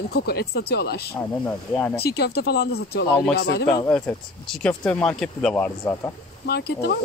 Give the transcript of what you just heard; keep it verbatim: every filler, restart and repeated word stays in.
Kokoreç satıyorlar. Aynen öyle. Yani Çiğ köfte falan da satıyorlar galiba, değil mi? almak istedikler, evet evet. Çiğ köfte markette de vardı zaten. Markette var.